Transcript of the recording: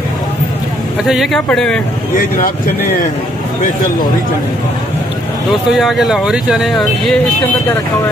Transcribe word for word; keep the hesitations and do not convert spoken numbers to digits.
अच्छा, ये क्या पड़े हुए हैं? ये जनाब चने हैं, स्पेशल लाहौरी चने। दोस्तों ये आगे लाहौरी चने, और ये इसके अंदर क्या रखा हुआ है?